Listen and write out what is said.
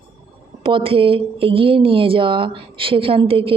পথে এগিয়ে নিয়ে যাওয়া, সেখান থেকে।